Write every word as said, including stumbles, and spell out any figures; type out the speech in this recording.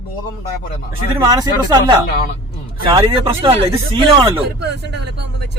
ബോധം ഉണ്ടായ പോരെ. പക്ഷെ ഇതൊരു മാനസിക പ്രശ്നമല്ല, ആണ്. ഉം. ശാരീരിക പ്രശ്നമല്ല, ഇത് ശീലമാണല്ലോ. ഒരു പേഴ്സൺ ഡെവലപ്പ് ആകുമ്പോൾ.